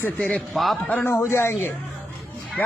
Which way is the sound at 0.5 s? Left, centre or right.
Centre.